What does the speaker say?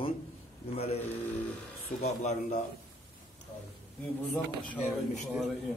Deməli, su qablarında Buradan aşağı yuxarı.